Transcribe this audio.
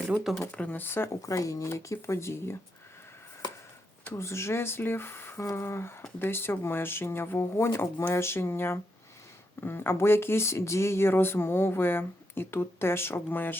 Лютого принесе Україні? Які події? Туз жезлів, десь обмеження, вогонь, обмеження, або якісь дії, розмови, і тут теж обмеження.